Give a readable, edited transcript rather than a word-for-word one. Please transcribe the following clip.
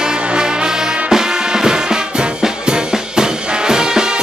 (no speech)